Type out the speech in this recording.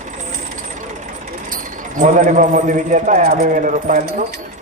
మొదటి బహుమతి విజేత 50,000 రూపాయలను.